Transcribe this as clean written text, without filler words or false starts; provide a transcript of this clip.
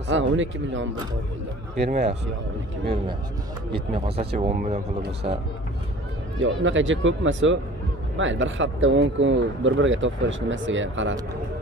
Ha, 12 million baho bo'ldi. Bermayapsiz. Yo'q, 12. Bermayapsiz. Yetmay qolsachi, 10 million puli bo'lsa? Yo'q, unaqacha ko'p emas u. Mayli, bir hafta, 10 kun bir-biriga topib ko'rish nimasiga qarab.